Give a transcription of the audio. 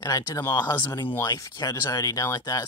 And I did them all husband and wife characters already done like that.